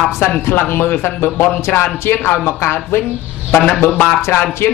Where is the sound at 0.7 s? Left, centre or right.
Left.